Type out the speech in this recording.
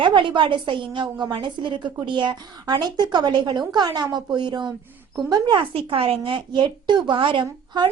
வழிபாடு செய்யுங்க. உங்க மனசுல இருக்கக்கூடிய அனைத்து கவலைகளும் காணாம போயிரும். கும்பம் ராசிக்காரங்க 8 வாரம்.